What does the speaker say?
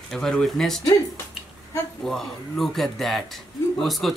Ever witnessed. Wow, look at that. उसको।